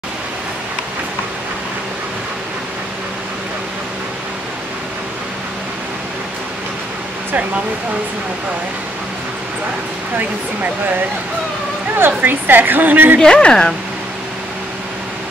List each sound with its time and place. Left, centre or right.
12.2 s a woman's voice: right
13.2 s speech: centre